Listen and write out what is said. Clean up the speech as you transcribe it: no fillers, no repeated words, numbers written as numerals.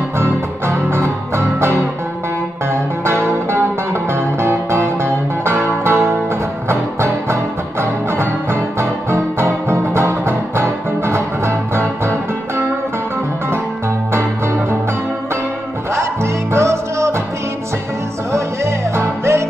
I dig those Georgia peaches, oh yeah, make